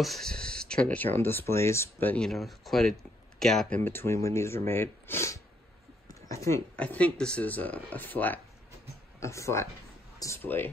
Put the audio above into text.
Trinitron displays, but you know, quite a gap in between when these were made. I think this is a flat display.